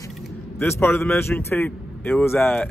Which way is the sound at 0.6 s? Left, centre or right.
Centre.